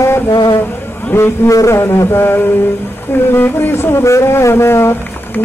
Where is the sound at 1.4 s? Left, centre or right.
Left.